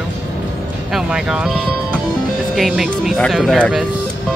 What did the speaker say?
Oh my gosh. This game makes me so nervous.